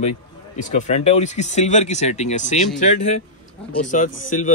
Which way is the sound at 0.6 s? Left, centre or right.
Left.